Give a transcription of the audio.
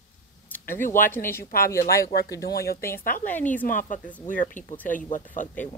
If you're watching this, you probably a light worker doing your thing. Stop letting these motherfuckers, weird people tell you what the fuck they want.